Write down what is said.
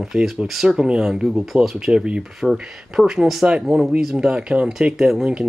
Facebook, circle me on Google Plus, whichever you prefer. Personal site, oneaweasem.com. Take that link in